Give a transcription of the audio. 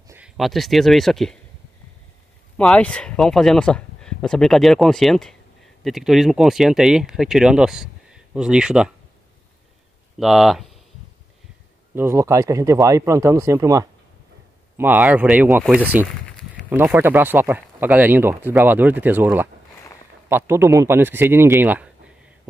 Uma tristeza ver isso aqui. Mas vamos fazer a nossa brincadeira consciente, detectorismo consciente aí, retirando os lixos dos locais que a gente vai e plantando sempre uma árvore aí, alguma coisa assim. Vamos dar um forte abraço lá pra galerinha do Desbravadores de Tesouro lá. Pra todo mundo, pra não esquecer de ninguém lá.